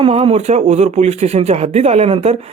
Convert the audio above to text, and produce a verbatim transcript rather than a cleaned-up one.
महामोर्चा ओझर पोलीस स्टेशनच्या हद्दीत आल्यानंतर.